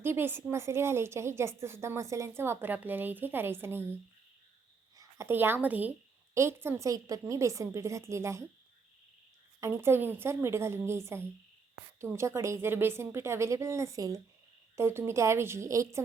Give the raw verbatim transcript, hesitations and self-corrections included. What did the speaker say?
अगदी बेसिक मसाले घालायचे आहे, जास्तसुद्धा मसाल्यांचा वापर आपल्याला इथे करायचा नाही आहे. आता यामध्ये एक चमचा इतपत मी बेसन पीठ घातलेलं आहे आणि चवीनुसार मीठ घालून घ्यायचं आहे. तुमच्याकडे जर बेसन पीठ अवेलेबल नसेल तर तुम्ही त्याऐवजी एक चमचा.